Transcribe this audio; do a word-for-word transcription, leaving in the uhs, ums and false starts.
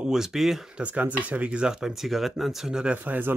U S B. Das Ganze ist ja wie gesagt beim Zigarettenanzünder der Fall.